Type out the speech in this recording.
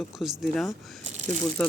9 lira. Ve burada